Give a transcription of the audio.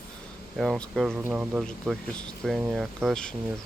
Я вам скажу, в нього навіть трохи состояние краще, ніж.